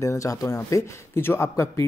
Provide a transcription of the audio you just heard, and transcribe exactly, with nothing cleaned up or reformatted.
देना चाहता हूँ यहाँ पे कि जो आपका पी।